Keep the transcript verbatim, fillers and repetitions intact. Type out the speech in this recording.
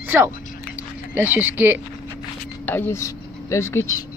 So, let's just get, I just, let's get.